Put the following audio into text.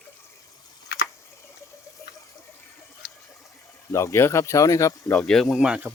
ดอกเยอะครับเช้านี้ครับ ดอกเยอะมากๆครับ